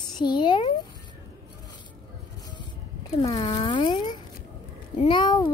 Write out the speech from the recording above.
Here. Come on. No.